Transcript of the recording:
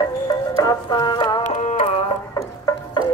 اپنا۔